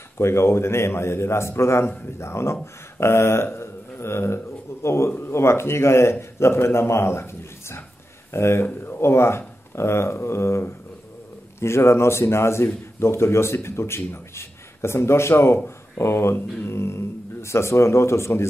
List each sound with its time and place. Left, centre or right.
0.2 s a man's voice: left